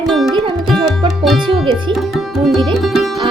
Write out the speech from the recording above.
মন্দির, আমি তো ঝটপট পৌঁছেও গেছি মন্দিরে।